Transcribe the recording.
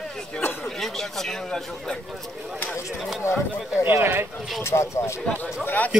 Większy w każdym razie od tego.